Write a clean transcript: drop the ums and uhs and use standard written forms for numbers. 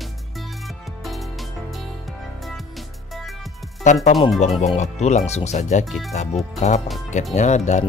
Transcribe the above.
Tanpa membuang-buang waktu, langsung saja kita buka paketnya dan